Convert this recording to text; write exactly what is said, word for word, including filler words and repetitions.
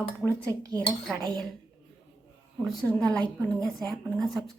புளிச்சக்கீரை கடையல். பிடிச்சிருந்தா லைக் பண்ணுங்கள், ஷேர் பண்ணுங்கள், சப்ஸ்கிரைப்.